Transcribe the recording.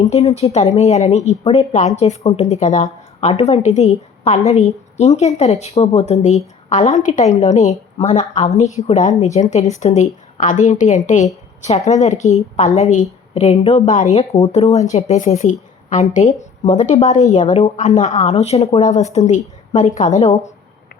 ఇంటి నుంచి తరిమేయాలని ఇప్పుడే ప్లాన్ చేసుకుంటుంది కదా. అటువంటిది పల్లవి ఇంకెంత రెచ్చిపోబోతుంది. అలాంటి టైంలోనే మన అవనికి కూడా నిజం తెలుస్తుంది. అదేంటి అంటే చక్రధర్కి పల్లవి రెండో భార్య కూతురు అని చెప్పేసేసి, అంటే మొదటి భార్య ఎవరు అన్న ఆలోచన కూడా వస్తుంది. మరి కథలో.